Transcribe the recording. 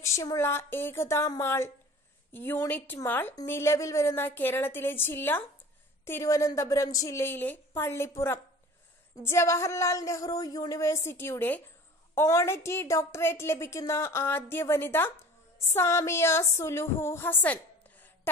ലക്ഷ്യമുള്ള ഏകതാ mall unit mall നിലവിൽ വരുന്ന കേരളത്തിലെ ജില്ല? തിരുവനന്തപുരം ജില്ലയിലെ പള്ളിപ്പുറം. ജവഹർലാൽ നെഹ്റു യൂണിവേഴ്സിറ്റിയുടെ ഓണററി ഡോക്ടറേറ്റ് ലഭിക്കുന്ന ആദ്യ വനിത? സാമിയ സുലുഹു ഹസൻ.